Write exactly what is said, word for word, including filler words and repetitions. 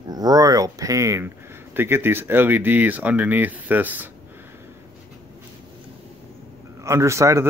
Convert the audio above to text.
Royal pain to get these L E Ds underneath this underside of